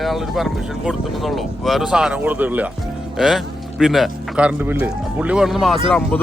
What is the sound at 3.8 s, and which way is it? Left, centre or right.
Speech, centre.